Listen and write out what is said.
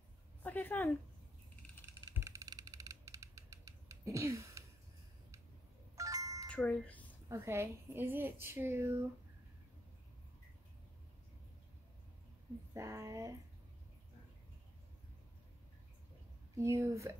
Okay, fun. Truth. Okay. Is it true that you've